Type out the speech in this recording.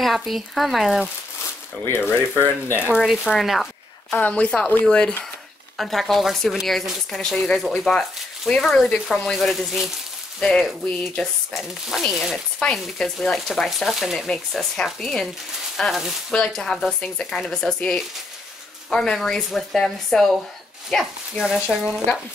Happy. Hi, Milo. And we are ready for a nap. We're ready for a nap. We thought we would unpack all of our souvenirs and just kind of show you guys what we bought. We have a really big problem when we go to Disney that we just spend money, and it's fine because we like to buy stuff and it makes us happy, and we like to have those things that kind of associate our memories with them. So yeah, you want to show everyone what we got?